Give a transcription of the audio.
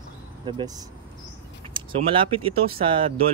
The best. So malapit ito sa